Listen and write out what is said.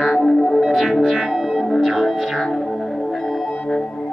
(no speech)